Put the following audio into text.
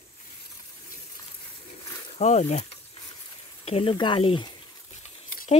Olha, que lugar ali. Quem